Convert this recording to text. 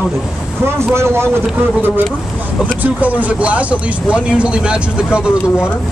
Curves right along with the curve of the river. Of the two colors of glass, at least one usually matches the color of the water.